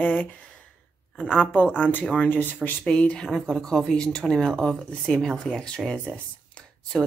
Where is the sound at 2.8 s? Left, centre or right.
Left.